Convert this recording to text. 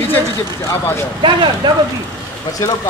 पीछे पीछे पीछे आप आ जाओ। बच्चे लोग।